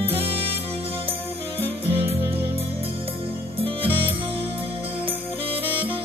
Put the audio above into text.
(no speech)